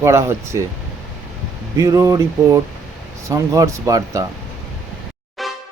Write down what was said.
করা হচ্ছে। Bureau report, সংঘর্ষ বার্তা।